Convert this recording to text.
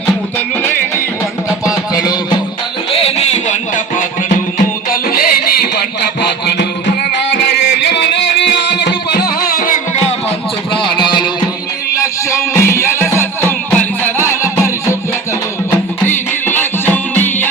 మూతలు లేని వంట పాత్రలు. మూతలు లేని వంట పాత్రలు, మూతలు లేని వంట పాత్రలు. పలనాడ ఏర్యమలేని ఆలకు పలహారంగా పంచు ప్రాణాలు. నీ నిర్లక్ష్యం, నీ అలసత్వం, పరిసరాల పరిశుభ్రత లోపం. నీ నిర్లక్ష్యం, నీ.